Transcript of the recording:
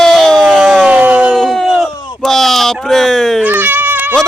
বাপরে।